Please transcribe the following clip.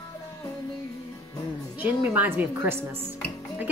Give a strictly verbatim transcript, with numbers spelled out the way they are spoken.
Mm, gin reminds me of Christmas.